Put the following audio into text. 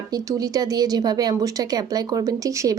আপনি তুলিটা দিয়ে যেভাবে অ্যাম্বুশটাকে অ্যাপ্লাই করবেন ঠিক সেই।